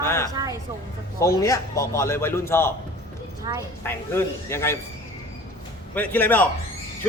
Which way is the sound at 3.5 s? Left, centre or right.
Centre.